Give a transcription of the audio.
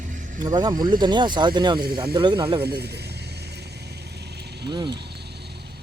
இங்கே பாருங்க, முள் தனியாக சதை தனியாக வந்துருக்குது. அந்தளவுக்கு நல்லா வெந்திருக்குது.